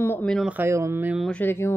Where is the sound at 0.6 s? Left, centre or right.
Right.